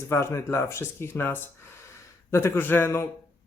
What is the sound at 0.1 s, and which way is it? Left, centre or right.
Speech, left.